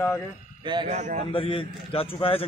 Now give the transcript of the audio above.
आगे अंदर ये जा चुका है।